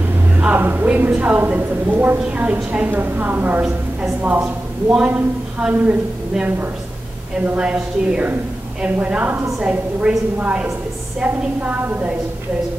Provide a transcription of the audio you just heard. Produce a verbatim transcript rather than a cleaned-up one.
Um, we were told that the Moore County Chamber of Commerce has lost one hundred members in the last year, and went on to say that the reason why is that seventy-five of those, those